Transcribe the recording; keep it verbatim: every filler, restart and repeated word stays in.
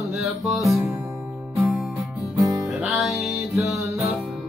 They're buzzing, and I ain't done nothing.